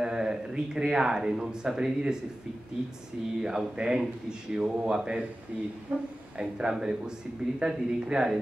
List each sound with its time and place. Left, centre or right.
0.0 s speech: centre
3.3 s a woman's voice: centre